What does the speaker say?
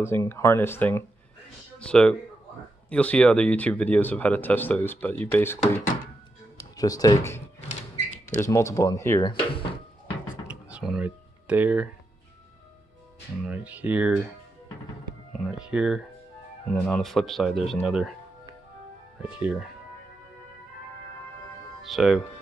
Housing harness thing. So you'll see other YouTube videos of how to test those, but you basically just take, there's multiple in here. This one right there, one right here, one right here, and then on the flip side there's another right here. So